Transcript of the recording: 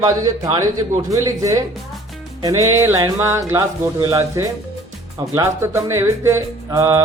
બાજુ જે થાળી જે ગોઠવેલી છે એને લાઈનમાં ગ્લાસ ગોઠવેલા છે. ગ્લાસ તો તમને એવી રીતે.